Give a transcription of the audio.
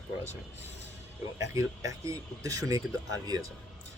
করা যায় এবং একই একই উদ্দেশ্য নিয়ে কিন্তু এগিয়ে যায়।